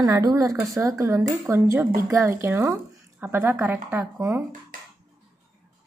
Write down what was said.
நடுவில் இருக்க சர்க்கிள் வந்து கொஞ்சம் பிக்காக வைக்கணும், அப்போ தான் கரெக்டாக இருக்கும்.